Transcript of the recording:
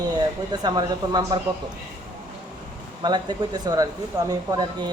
কইতেছে আমার যে তোর নাম্বার কত, মালাইতে কইতেছে ওরা আর কি। তো আমি পরে আর কি।